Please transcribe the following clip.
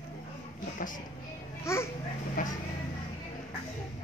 Lepas. Lepas.